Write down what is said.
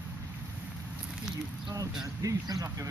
Oh, God, he's coming off.